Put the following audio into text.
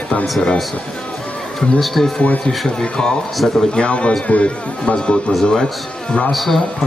В танце раса. From this day forth you shall be called С этого дня вас будут называть Rasa.